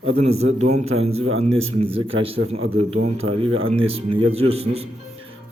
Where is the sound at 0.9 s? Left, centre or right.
Right.